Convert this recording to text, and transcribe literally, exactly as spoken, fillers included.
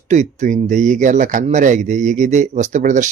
ಇತ್ತು ಹಿಂದೆ, ಈಗ ಎಲ್ಲ ಕಣ್ಮರೆಯಾಗಿದೆ. ಈಗ ಇದೇ ವಸ್ತು ಪ್ರದರ್ಶನ.